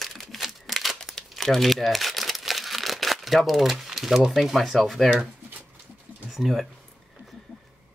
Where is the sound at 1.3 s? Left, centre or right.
Centre.